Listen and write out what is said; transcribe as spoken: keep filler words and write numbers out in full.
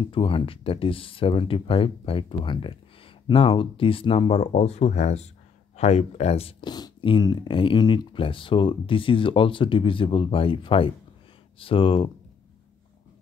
two hundred, that is seventy-five by two hundred. Now this number also has five as in a unit place, so this is also divisible by five. So